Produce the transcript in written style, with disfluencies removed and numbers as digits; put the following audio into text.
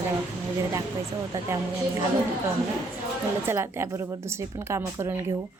दवाखाना वगैरे दाखवायचा होता, त्यामुळे आम्ही आलो होतो कळंबला. म्हणलं चला, त्याबरोबर दुसरी पण कामं करून घेऊ.